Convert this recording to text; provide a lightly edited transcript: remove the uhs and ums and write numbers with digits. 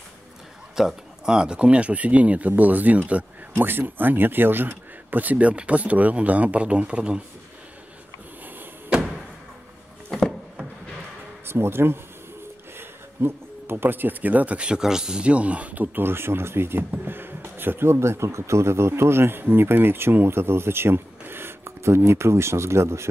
Так, так у меня что, сиденье это было сдвинуто максимум. А нет, я уже под себя построил, да, пардон, пардон. Смотрим. Ну, по-простецки, да, так все, кажется, сделано. Тут тоже все у нас, видите, все твердое. Тут как-то вот это вот тоже, не пойми к чему, вот это вот зачем. Как-то непривычно взгляду все.